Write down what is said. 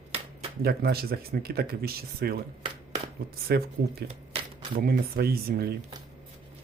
Як наші захисники, так і вищі сили. От все вкупі, бо ми на своїй землі.